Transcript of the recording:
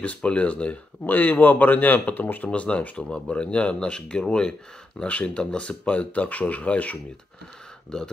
Бесполезной. Мы его обороняем, потому что мы знаем, что мы обороняем. Наши герои, наши им там насыпают так, что аж гай шумит. Да.